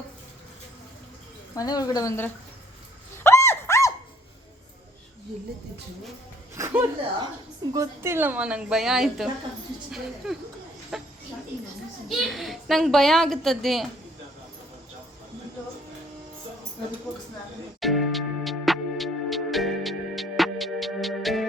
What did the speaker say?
ಮನೆ ಒಳಗಡೆ ಬಂದ್ರೆ. ಗೊತ್ತಿಲ್ಲಮ್ಮ, ನಂಗೆ ಭಯ ಆಯಿತು. ನಂಗೆ ಭಯ ಆಗುತ್ತದೆ.